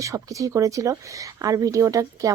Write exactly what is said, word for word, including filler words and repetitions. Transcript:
সব কিছুই করেছিল। আর ভিডিওটা কেমন।